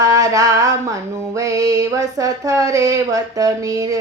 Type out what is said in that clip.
રામનુવૈવસથરેવત.